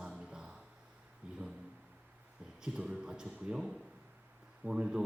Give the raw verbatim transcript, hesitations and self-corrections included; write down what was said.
감사합니다. 이런 기도를 바쳤고요. 오늘도.